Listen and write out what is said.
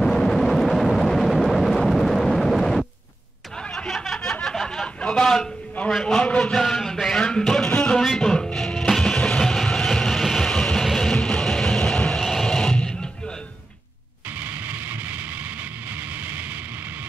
How about, all right, Uncle John's band, Toadstool the Reaper.